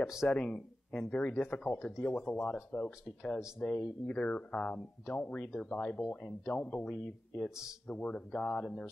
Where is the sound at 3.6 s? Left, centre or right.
Left.